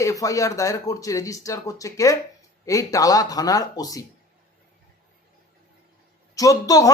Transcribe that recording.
FIR দায়ের করছে, register করছে কে? এই টালা থানার ওসি। 14।